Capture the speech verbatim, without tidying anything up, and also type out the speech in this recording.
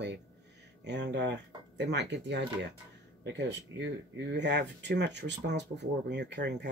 And uh, they might get the idea, because you, you have too much responsible for when you're carrying.